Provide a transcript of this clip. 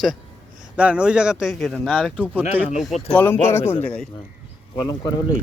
দাঁড়ান, ওই জায়গা থেকে কেটে না, আর একটু উপর থেকে। কলম করা কোন জায়গায়? কলম করা হলে।